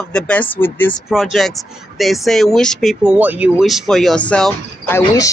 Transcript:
The best with this project. They say, wish people what you wish for yourself. I wish.